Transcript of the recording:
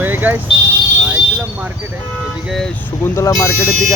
এই গাইস, আইছিলাম মার্কেটে, এদিকে শকুন্তলা মার্কেটের দিকে।